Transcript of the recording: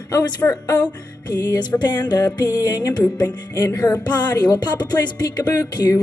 O is for O, P is for panda, peeing and pooping in her potty while Papa plays peekaboo. Q